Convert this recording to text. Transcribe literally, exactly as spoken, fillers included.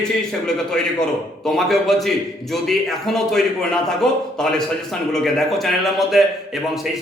সেগুলোকে তৈরি করো। তোমাকেও বলছি, যদি এখনও তৈরি করে না থাকো, তাহলে সাজেশনগুলোকে দেখো চ্যানেলের মধ্যে এবং সেই।